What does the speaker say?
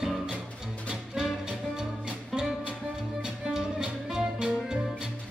(no speech)